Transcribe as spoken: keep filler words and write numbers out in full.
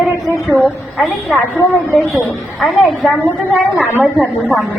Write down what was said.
એટલે શું અને ક્લાસરૂમ એટલે શું અને એક્ઝામનું તો જાણે નામ જ નહોતું સાંભળ્યું.